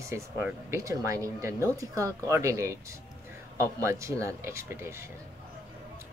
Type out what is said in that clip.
For determining the nautical coordinates of Magellan expedition.